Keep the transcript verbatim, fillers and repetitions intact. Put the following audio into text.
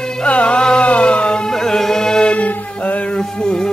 أعمال عرفوا.